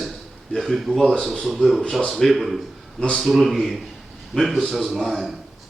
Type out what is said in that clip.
Як відбувалося особливо в час виборів на стороні. Ми про це знаємо.